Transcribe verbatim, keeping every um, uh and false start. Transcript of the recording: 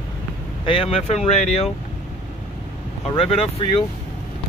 A M F M radio. I'll rev it up for you.